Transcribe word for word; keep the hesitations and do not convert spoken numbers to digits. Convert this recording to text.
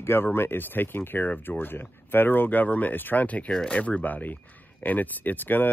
Government is taking care of Georgia. Federal government is trying to take care of everybody, and it's it's gonna.